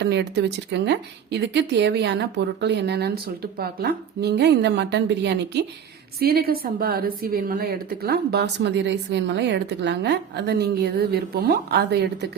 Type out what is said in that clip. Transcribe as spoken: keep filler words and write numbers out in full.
எடுத்து வச்சிருக்கேங்க. இதுக்கு தேவையான பொருட்கள் என்னென்னு சொல்லிட்டு பார்க்கலாம். நீங்கள் இந்த மட்டன் பிரியாணிக்கு சீரக சம்பா அரிசி வேணுமெல்லாம் எடுத்துக்கலாம், பாஸ்மதி ரைஸ் வேணுமெல்லாம் எடுத்துக்கலாங்க. அதை நீங்கள் எது விருப்பமோ அதை எடுத்துக்க.